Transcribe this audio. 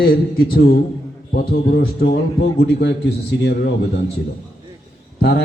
কিছু পথভ্রষ্ট অল্প গুটি কয়েক কিছু সিনিয়রের অবদান ছিল। তারা।